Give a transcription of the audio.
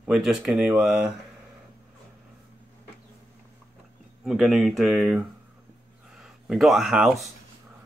We're just going to, we got a house.